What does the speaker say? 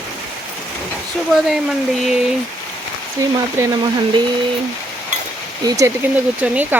శుభోదయం అండి, శ్రీమాత్రే నమః అండి. ఈ చెట్టు కింద కూర్చొని.